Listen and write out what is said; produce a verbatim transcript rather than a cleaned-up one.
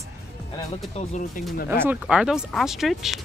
And then look at those little things in the back. Those look, are those ostrich?